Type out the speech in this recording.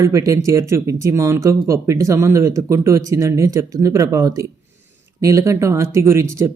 పెట్టిన చీర చూపించి మౌనికకు గొప్పింటి సంబంధం వెతుక్కుంటూ వచ్చిందండి అని చెప్తుంది ప్రభావతి. నీలకంఠం ఆస్తి గురించి చెప్పి.